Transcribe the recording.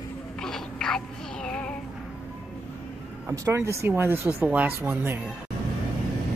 Pikachu. I'm starting to see why this was the last one there.